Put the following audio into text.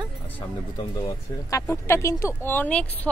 আর সামনে বোতাম দেওয়া আছে। কাপড়টা কিন্তু অনেক।